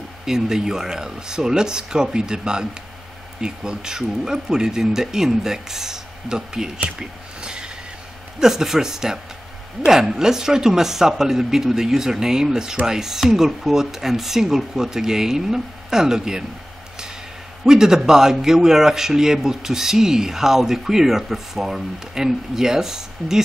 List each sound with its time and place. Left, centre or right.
0.2 s speech: centre
7.0 s a sound: centre
8.4 s speech: centre
17.6 s speech: centre